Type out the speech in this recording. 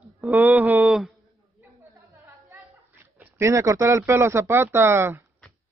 Ojo. Vine a cortar el pelo a Zapata.